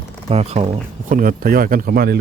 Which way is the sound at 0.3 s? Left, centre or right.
Right.